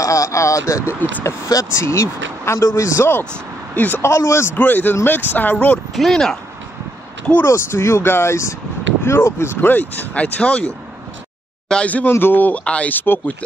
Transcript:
It's effective, and the result is always great. It makes our road cleaner. Kudos to you guys. Europe is great, I tell you. Guys, even though I spoke with